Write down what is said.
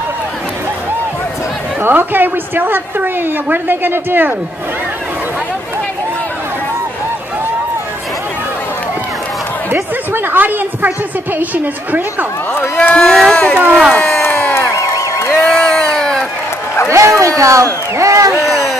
Okay, we still have three. What are they going to do? I don't think I can. This is when audience participation is critical. Oh, yeah! Here's the dog. Yeah! There we go. There we go.